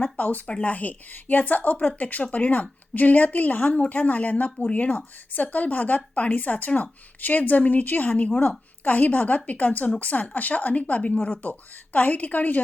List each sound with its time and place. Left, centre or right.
0.2 s a woman's voice: left